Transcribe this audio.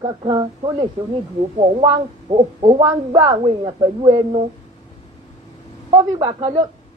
Kankan tó lè ṣe onídùúró fún ọ, òun wá ń gbá àwọn èèyàn pẹ̀lú ẹnu. Ó fìgbà kan ló.